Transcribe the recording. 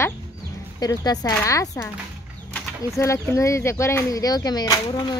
Pero está zaraza. Y solo que no sé si se acuerdan el video que me grabó Romeo.